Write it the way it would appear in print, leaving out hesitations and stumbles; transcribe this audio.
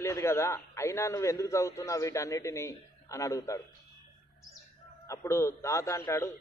లేదు కదా, అయినా నువ్వు ఎందుకు చదువుతున్నావు వీటన్నిటిని అని అడుగుతాడు. అప్పుడు తాత అంటాడు,